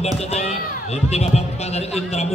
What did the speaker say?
Saja tiba dari Indra.